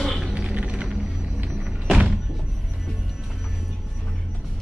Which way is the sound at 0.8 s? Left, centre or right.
Centre.